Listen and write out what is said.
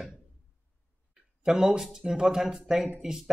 The most important thing is